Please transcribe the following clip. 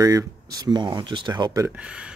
Very small, just to help it.